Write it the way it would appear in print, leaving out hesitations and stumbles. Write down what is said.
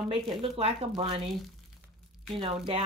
Make it look like a bunny, you know, down.